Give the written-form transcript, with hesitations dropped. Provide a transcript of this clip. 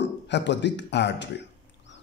Hepatic artery.